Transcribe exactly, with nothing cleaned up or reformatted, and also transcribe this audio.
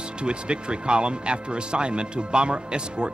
To its victory column after assignment to bomber escort.